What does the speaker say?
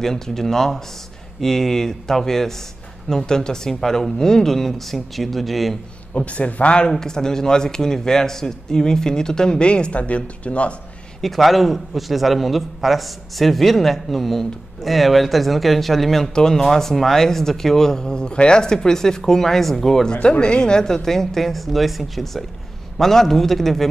Dentro de nós e talvez não tanto assim para o mundo, no sentido de observar o que está dentro de nós e que o universo e o infinito também está dentro de nós. E claro, utilizar o mundo para servir, né, no mundo. O Hélio está dizendo que a gente alimentou nós mais do que o resto e por isso ele ficou mais gordo. Mais gordinho. Também, Né? Tem esses dois sentidos aí. Mas não há dúvida que devemos